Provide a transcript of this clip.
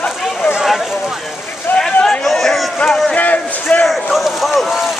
James, back, James, James, go to the post.